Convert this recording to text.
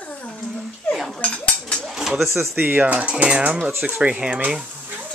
Well, this is the ham, which looks very hammy.